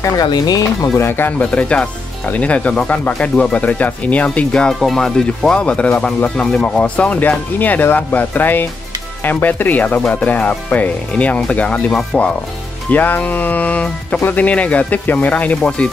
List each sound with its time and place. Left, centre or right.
0.0 s speech: left
0.9 s speech: left
1.4 s speech: left
4.7 s speech: centre
12.9 s speech: left